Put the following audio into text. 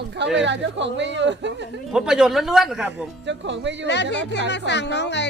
เขาเวลาเจ้าของไม่อยู่ ผลประโยชน์ล้วนๆครับผม เจ้าของไม่อยู่ แล้วที่มาสั่งน้องไอ